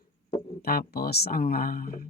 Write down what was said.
Tapos, ang